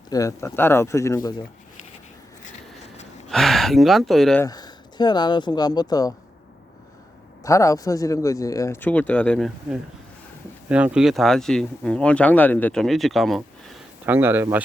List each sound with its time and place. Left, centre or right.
0.1 s speech: centre
3.2 s speech: centre
4.4 s speech: centre
7.4 s speech: centre